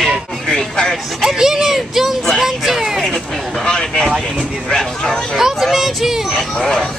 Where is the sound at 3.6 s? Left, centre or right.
Centre.